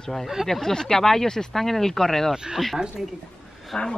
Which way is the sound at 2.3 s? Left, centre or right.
Right.